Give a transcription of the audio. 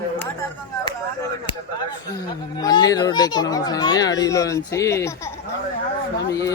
మళ్ళీ రోడ్డు ఎక్కినాము స్వామి అడవిలో నుంచి స్వామి.